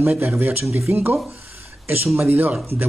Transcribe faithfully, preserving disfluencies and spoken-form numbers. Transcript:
Meter D ochenta y cinco es un medidor de